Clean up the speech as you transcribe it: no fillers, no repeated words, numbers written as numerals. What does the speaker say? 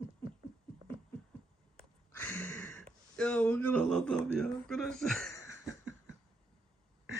Ya o kral adam ya. Arkadaşlar.